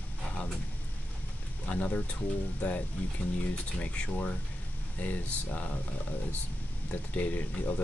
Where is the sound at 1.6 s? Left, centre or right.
Left.